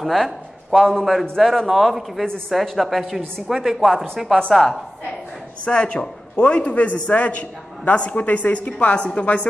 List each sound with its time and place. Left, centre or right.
0.0 s speech: centre
5.7 s a man's voice: left